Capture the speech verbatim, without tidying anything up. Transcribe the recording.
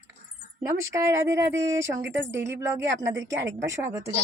নমস্কার, রাধে রাধে। সঙ্গীতাস ডেইলি ব্লগে আপনাদেরকে আরেকবার স্বাগত জানাই।